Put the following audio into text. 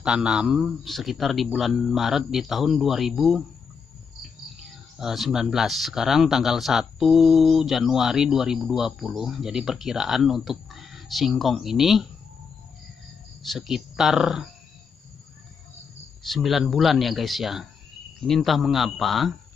Tanam sekitar di bulan Maret di tahun 2019. Sekarang tanggal 1 Januari 2020. Jadi perkiraan untuk singkong ini sekitar 9 bulan ya guys ya. Ini entah mengapa.